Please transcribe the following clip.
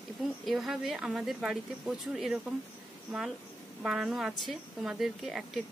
এবং এভাবে আমাদের বাড়িতে প্রচুর এরকম মাল বানানো আছে। তোমাদেরকে একটি।